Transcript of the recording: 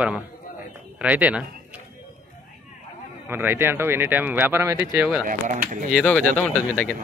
రైతేనా? మరి రైతే అంటావు, ఎనీ టైం వ్యాపారం అయితే చేయవు కదా, ఏదో ఒక జత ఉంటుంది మీ దగ్గర.